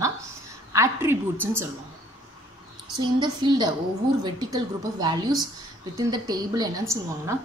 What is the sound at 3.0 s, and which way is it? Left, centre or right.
A woman's voice, centre.